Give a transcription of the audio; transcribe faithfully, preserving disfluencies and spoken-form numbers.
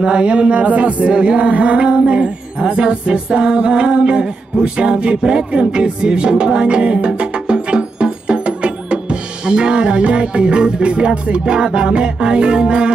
Jemná, zase ľaháme a zase vstávame, púšťam ti prekrm, ty si v župane. A na raňajky hudby viacej dávame aj iná.